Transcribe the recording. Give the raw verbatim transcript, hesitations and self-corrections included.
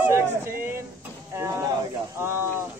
Sixteen and uh.